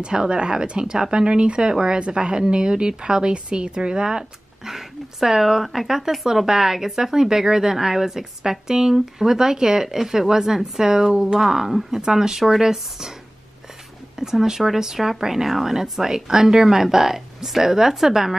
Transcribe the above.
Tell that I have a tank top underneath it, whereas if I had nude, you'd probably see through that. So I got this little bag. It's definitely bigger than I was expecting. I would like it if it wasn't so long. It's on the shortest strap right now, and it's like under my butt. So that's a bummer.